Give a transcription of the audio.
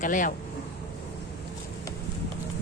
ก็แล้ว